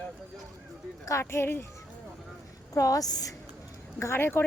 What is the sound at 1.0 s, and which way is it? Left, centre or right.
Speech, left.